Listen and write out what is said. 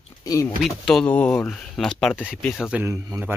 Y moví todas las partes y piezas del donde va.